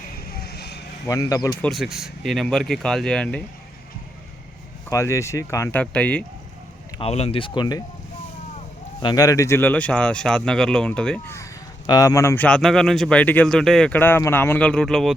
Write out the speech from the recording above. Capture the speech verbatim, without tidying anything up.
One double four six ఈ నెంబర్కి call చేయండి. కాల్ చేసి కాంటాక్ట్ అయ్యి ఆవులను తీసుకోండి. రంగారెడ్డి జిల్లాలో షా షాద్నగర్లో ఉంటుంది. ఆ, మనం షాద్నగర్ నుంచి బయటికి వెళ్తుంటే ఇక్కడ మన ఆమన్గల్ రూట్లో.